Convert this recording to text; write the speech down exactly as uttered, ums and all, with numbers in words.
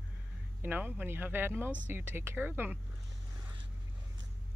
You know, when you have animals, you take care of them.